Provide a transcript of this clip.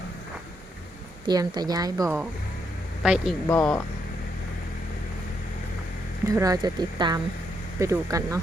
เตรียมจะย้ายบ่อ ไปอีกบ่อ เดี๋ยวเราจะติดตามไปดูกันเนาะ